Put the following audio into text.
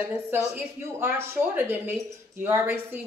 So if you are shorter than me, you already see